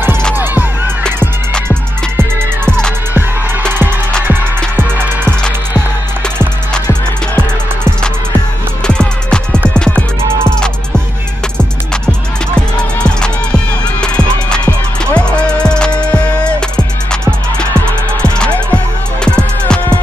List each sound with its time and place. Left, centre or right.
0.3 s music: right
2.1 s music: right
4.7 s music: right
8.8 s music: centre
12.1 s music: centre
19.2 s music: centre